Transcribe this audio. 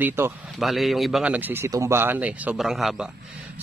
Dito. Bale, yung iba nga nagsisitumbahan eh, sobrang haba.